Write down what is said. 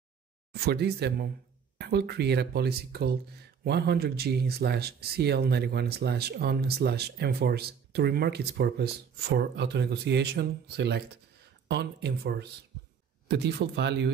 For this demo, I will create a policy called 100G/CL91/on/enforce to remark its purpose. For autonegotiation, select On Enforce. The default value